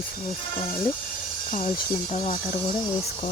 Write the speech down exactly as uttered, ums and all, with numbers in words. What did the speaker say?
పోసుకోవాలి. కావాల్సినంత వాటర్ కూడా వేసుకోవాలి.